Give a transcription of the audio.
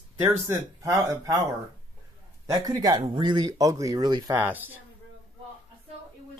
There's the power. That could have gotten really ugly really fast. Well, so it was.